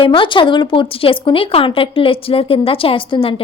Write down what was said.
ఏమో చదువులు పూర్తి చేసుకుని కాంట్రాక్ట్ లెక్చరర్ కింద చేస్తుందంట.